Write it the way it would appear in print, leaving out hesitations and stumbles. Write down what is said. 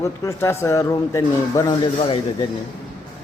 उत्कृष्ट असं रूम त्यांनी बनवलेत बघा इथं त्यांनी.